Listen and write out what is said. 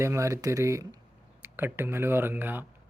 ഇതേമാതിരത്തെ ഒരു കട്ടിന്മേൽ ഉറങ്ങുക.